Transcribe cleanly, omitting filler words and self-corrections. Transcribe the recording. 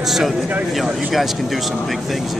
So that you guys can do some big things.